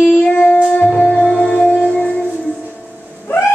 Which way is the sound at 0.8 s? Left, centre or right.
Centre.